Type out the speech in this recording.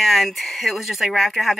And it was just like right after having